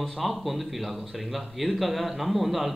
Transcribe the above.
Shock வந்து feel ஆகும், சரிங்களா? எதுக்காக நம்ம வந்து ஆல்ரெடி